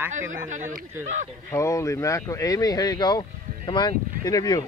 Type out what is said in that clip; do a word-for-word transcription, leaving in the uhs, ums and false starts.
Holy mackerel. Amy, here you go. Come on, interview.